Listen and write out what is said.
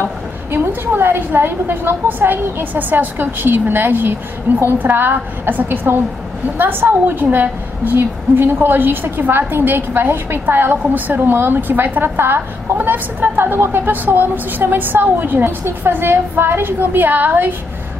E muitas mulheres lésbicas não conseguem esse acesso que eu tive, né? De encontrar essa questão na saúde, né? De um ginecologista que vai atender, que vai respeitar ela como ser humano, que vai tratar como deve ser tratada qualquer pessoa no sistema de saúde, né? A gente tem que fazer várias gambiarras.